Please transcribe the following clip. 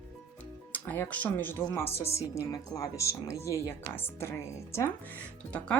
А якщо між двома сусідніми клавішами є якась третя, то така